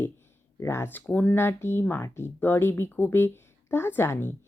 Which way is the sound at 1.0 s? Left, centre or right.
Left.